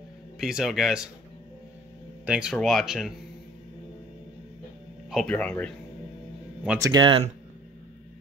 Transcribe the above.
Peace out, guys. Thanks for watching. Hope you're hungry. Once again.